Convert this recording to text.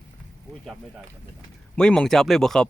อุ้ย จับไม่ได้ จับไม่ได้ บ่มีหม่องจับเลยบ่ครับ